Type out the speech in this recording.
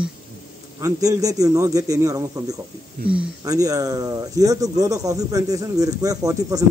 Until that, you not get any aroma from the coffee. And here to grow the coffee plantation, we require 40%